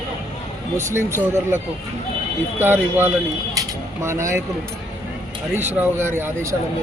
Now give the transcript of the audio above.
ముస్లిం సోదరులకు ఇఫ్తార్ ఇవ్వాలని మా నాయకులు హరీష్ రావు గారి ఆదేశాల మేరకు.